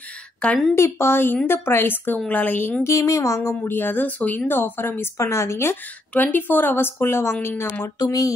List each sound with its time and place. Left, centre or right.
0.4 s a woman's voice: centre
0.7 s a woman's voice: left
2.9 s a woman's voice: left
6.1 s a woman's voice: left
8.0 s speech: left